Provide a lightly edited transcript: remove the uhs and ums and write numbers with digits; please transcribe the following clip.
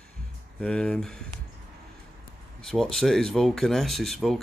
It's what's it? Is Vulcan S. It's Vulcan.